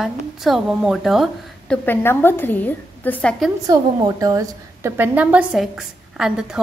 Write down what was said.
One servo motor to pin number 3, the second servo motors to pin number 6, and the